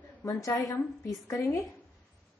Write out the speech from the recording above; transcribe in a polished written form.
मनचाहे हम पीस करेंगे।